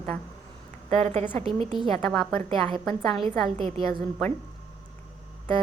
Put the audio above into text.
तर त्याच्यासाठी मी तीही आता वापरते आहे, पण चांगली चालते ती अजून पण. तर.